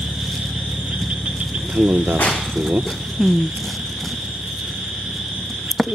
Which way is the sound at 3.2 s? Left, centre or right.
Centre.